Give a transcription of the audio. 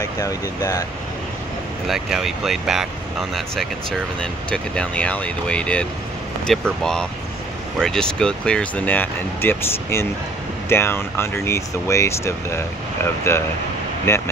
Liked how he did that. I liked how he played back on that second serve and then took it down the alley the way he did. Dipper ball, where it just clears the net and dips in down underneath the waist of the net.